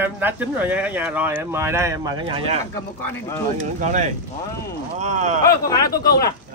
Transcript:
Em đã chín rồi nha cả nhà, rồi em mời đây, em mời cả nhà nha. Cầm một con này. Những con đi. Ơ, con cá tôi câu nè.